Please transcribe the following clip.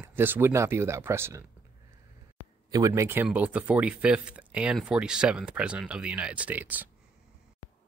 This would not be without precedent. It would make him both the 45th and 47th President of the United States.